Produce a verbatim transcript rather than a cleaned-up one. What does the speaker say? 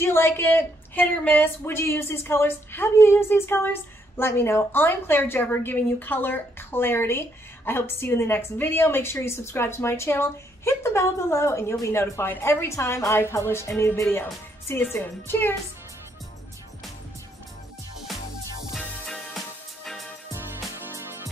Do you like it? Hit or miss? Would you use these colors? Have you used these colors? Let me know. I'm Claire Jefford, giving you color clarity. I hope to see you in the next video. Make sure you subscribe to my channel, hit the bell below, and you'll be notified every time I publish a new video. See you soon. Cheers!